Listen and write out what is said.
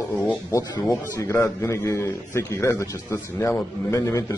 Ботев и Локо си играят винаги, всеки играе за честа си. Няма, мен не ме интересува.